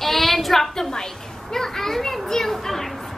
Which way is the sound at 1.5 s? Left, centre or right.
Centre.